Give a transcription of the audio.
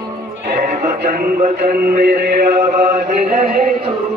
ऐ वतन वतन मेरे आबाद रहे तू।